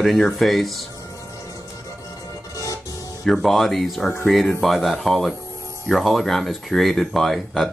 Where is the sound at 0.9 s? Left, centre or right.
Left.